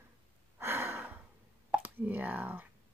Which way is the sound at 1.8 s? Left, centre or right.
Right.